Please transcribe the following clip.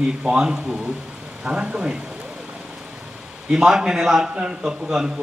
నీ పాన్పు కలంకమైంది. ఈ మాట నేను ఎలా అంటున్నాను తప్పుగా అనుకో.